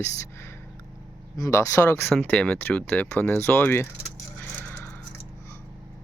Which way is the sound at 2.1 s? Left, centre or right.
Left.